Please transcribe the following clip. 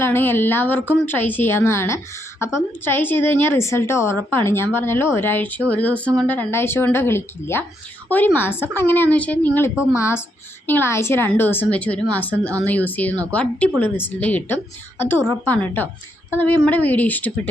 എല്ലാവർക്കും ട്രൈ ചെയ്യാവുന്നതാണ്. അപ്പം ട്രൈ ചെയ്ത് കഴിഞ്ഞാൽ റിസൾട്ട് ഉറപ്പാണ്. ഞാൻ പറഞ്ഞല്ലോ, ഒരാഴ്ചയോ ഒരു ദിവസം കൊണ്ടോ രണ്ടാഴ്ച കൊണ്ടോ കിളിക്കില്ല, ഒരു മാസം. അങ്ങനെയാണെന്ന് വെച്ചാൽ നിങ്ങളിപ്പോൾ നിങ്ങൾ ആഴ്ച 2 ദിവസം വെച്ച് ഒരു മാസം ഒന്ന് യൂസ് ചെയ്ത് നോക്കുക, അടിപൊളി റിസൾട്ട് കിട്ടും, അത് ഉറപ്പാണ് കേട്ടോ. അപ്പം നമ്മുടെ വീഡിയോ ഇഷ്ടപ്പെട്ടു.